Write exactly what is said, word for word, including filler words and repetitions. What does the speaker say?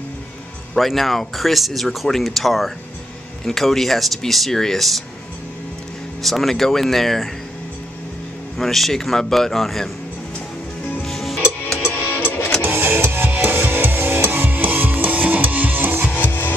Right now, Chris is recording guitar, and Cody has to be serious. So I'm gonna go in there, I'm gonna shake my butt on him.